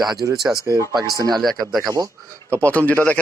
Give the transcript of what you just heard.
হাজির হয়েছে। আজকে পাকিস্তানি আলিয়া কাট দেখাবো। তো প্রথম যেটা দেখা।